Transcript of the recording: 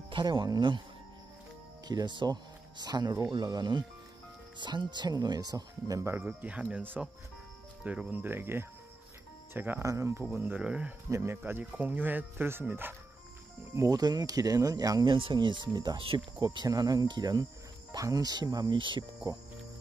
탈해왕릉 길에서 산으로 올라가는 산책로에서 맨발 걷기 하면서 또 여러분들에게 제가 아는 부분들을 몇몇 가지 공유해 드렸습니다. 모든 길에는 양면성이 있습니다. 쉽고 편안한 길은 방심함이 쉽고,